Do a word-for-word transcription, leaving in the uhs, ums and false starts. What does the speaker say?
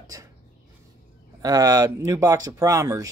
Uh, new box of primers.